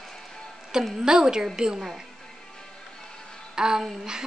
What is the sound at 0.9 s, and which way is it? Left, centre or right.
Speech, centre.